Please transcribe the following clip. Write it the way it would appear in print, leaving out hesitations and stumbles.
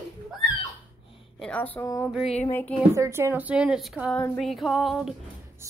And also, we'll be making a third channel soon. It's going to be called